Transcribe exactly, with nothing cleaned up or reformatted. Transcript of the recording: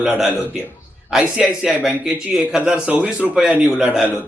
उलाढाल होते. I C I C I बँकेची एक हजार सव्वीस रुपयांनी उलाढाल होते.